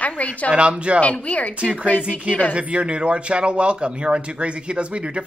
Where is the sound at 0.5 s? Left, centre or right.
Right.